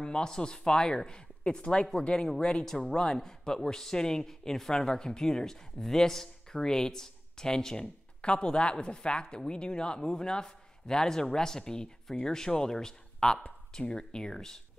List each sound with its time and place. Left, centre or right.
0.0 s a man's voice: centre